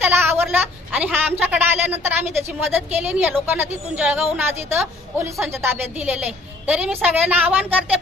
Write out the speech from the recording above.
त्याला आवरलं आणि हा आमच्याकडे आल्यानंतर आम्ही त्याची मदत केली आणि या लोकांना तिथून जळगावहून आज इथं पोलिसांच्या ताब्यात दिलेलं आहे. तरी मी सगळ्यांना आवाहन करते.